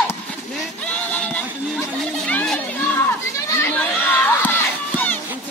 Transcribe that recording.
Ne?